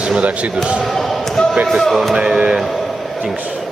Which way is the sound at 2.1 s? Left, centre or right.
Right.